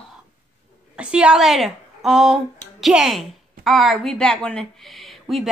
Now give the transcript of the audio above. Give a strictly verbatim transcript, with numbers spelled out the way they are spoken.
See y'all later. On gang. All right, we back when the, we back.